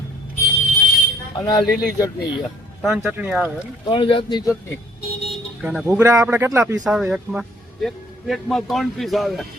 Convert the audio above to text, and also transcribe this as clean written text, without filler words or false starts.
અને આ લીલી ચટણી છે. ત્રણ ચટણી આવે એમ? ત્રણ જાતની ચટણી. અને ઘૂઘરા આપણે કેટલા પીસ આવે એકમાં? એક પ્લેટમાં ત્રણ પીસ આવે.